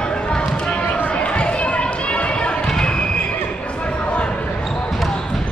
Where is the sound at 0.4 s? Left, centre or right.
Left.